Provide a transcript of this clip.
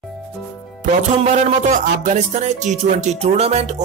প্রথমবারের মতো আফগানিস্তানে টি-20 টুর্নামেন্ট।